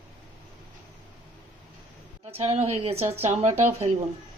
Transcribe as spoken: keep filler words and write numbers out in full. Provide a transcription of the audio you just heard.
ছাড়ানো হয়ে গেছে, আর চামড়াটাও ফেলবো না।